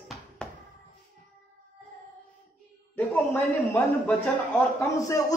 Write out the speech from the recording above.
देखो, मैंने मन, वचन और कर्म से।